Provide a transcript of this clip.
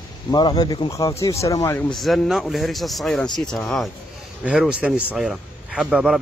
مرحبا بكم خاوتي والسلام عليكم. مازلنا والهريسه الصغيرة نسيتها، هاي الهروس ثاني الصغيرة حبه.